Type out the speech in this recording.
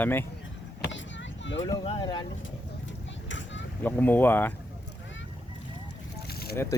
Kami. Lolo ka, rally. Walang kumuha ah. Pero ito.